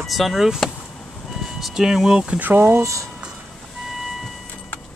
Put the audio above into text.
Sunroof, steering wheel controls.